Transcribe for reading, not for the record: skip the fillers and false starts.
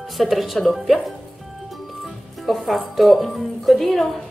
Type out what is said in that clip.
Questa treccia doppia. Ho fatto un codino.